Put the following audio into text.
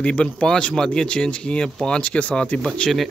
तकरीबन 5 मादियाँ चेंज की हैं, 5 के साथ ही बच्चे ने।